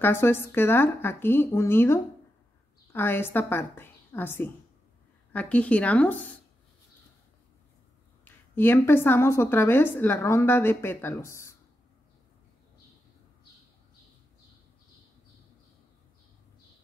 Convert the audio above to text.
Caso es quedar aquí unido a esta parte, así. Aquí giramos y empezamos otra vez la ronda de pétalos.